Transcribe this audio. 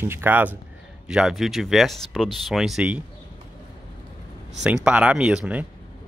De casa, já viu diversas produções aí, sem parar mesmo, né?